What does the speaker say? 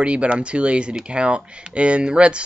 but I'm too lazy to count. And red.